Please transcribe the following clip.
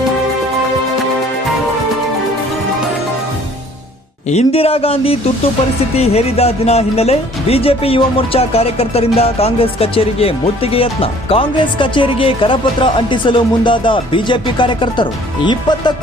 ಇಂದಿರಾ ಗಾಂಧಿ ತುರ್ತು ಪರಿಸ್ಥಿತಿ ಹೇರಿದ ದಿನ ಹಿನ್ನೆಲೆ ಬಿಜೆಪಿ ಯುವ ಮೋರ್ಚಾ ಕಾರ್ಯಕರ್ತರಿಂದ ಕಾಂಗ್ರೆಸ್ ಕಚೇರಿಗೆ ಮುತ್ತಿಗೆ ಯತ್ನ. ಕಾಂಗ್ರೆಸ್ ಕಚೇರಿಗೆ ಕರಪತ್ರ ಅಂಟಿಸಲು ಮುಂದಾದ ಬಿಜೆಪಿ ಕಾರ್ಯಕರ್ತರು. 20ಕ್ಕೂ.